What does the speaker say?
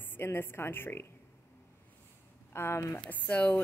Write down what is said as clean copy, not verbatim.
in this country. So